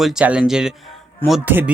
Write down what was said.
চ্যালেঞ্জের মধ্যে।